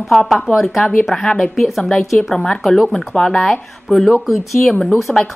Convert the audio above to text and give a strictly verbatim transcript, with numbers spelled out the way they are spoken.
ផលប៉ះពាល់ឬការវាយប្រហារដោយពាក្យសម្ដីជេរប្រមាថក៏លោកមិនខ្វល់ដែរ ព្រោះលោកគឺជាមនុស្សស្បែក។